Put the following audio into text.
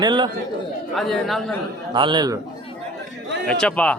నెలలు? అది 4 నెలలు. 4 నెలలు. హెచ్చప్పా?